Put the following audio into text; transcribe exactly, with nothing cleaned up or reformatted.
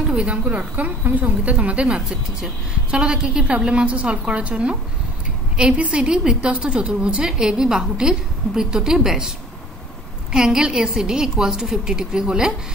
To বিদঙ্ক dot com. আমি সঙ্গীতা, তোমাদের ম্যাথসের teacher. চলো দেখি কি প্রবলেম আছে সলভ করার জন্য। এবিসিডি বৃত্তস্থ চতুর্ভুজের এবি বাহুটির বৃত্তটির ব্যাস, angle A C D equals to fifty degree হলে।